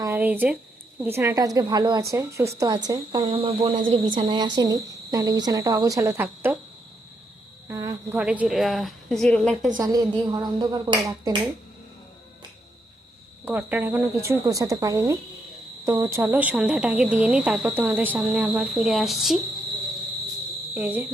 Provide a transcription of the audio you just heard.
আর এই যে বিছানাটা আজকে ভালো আছে, সুস্থ আছে, কারণ আমার বোন আজকে বিছানায় আসেনি, নাহলে বিছানাটা অগোছালো থাকতো। ঘরে জিরো লাইটটা জ্বালিয়ে দিই, ঘর অন্ধকার করে রাখতে নেই। ঘরটার এখনও কিছুই গোছাতে পারিনি। তো চলো সন্ধ্যাটা আগে দিয়ে নিই, তারপর তোমাদের সামনে আবার ফিরে আসছি। এই যে।